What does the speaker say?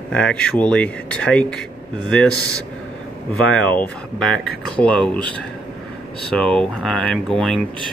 Actually take this valve back closed. So I am going